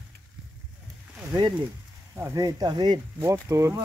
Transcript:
Tá vendo, nego? Tá vendo, tá vendo? Botou.